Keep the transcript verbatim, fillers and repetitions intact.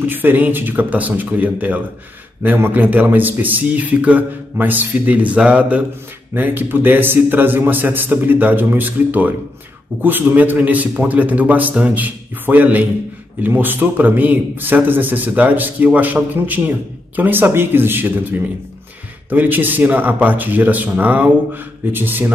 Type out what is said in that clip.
Diferente de captação de clientela, né? Uma clientela mais específica, mais fidelizada, né? Que pudesse trazer uma certa estabilidade ao meu escritório. O curso do Mentoring, nesse ponto, ele atendeu bastante e foi além. Ele mostrou para mim certas necessidades que eu achava que não tinha, que eu nem sabia que existia dentro de mim. Então ele te ensina a parte geracional, ele te ensina